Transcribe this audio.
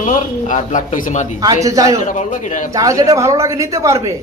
নর আর ব্ল্যাকটা হইছে মাদি। আচ্ছা, যাই হোক। যেটা ভালো লাগে এটা। যার যেটা ভালো লাগে নিতে পারবে।